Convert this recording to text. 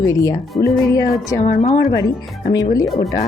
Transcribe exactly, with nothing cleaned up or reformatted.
উলুবেড়িয়া উলুবেড়িয়া হচ্ছে আমার মামার বাড়ি। আমি বলি ওটা।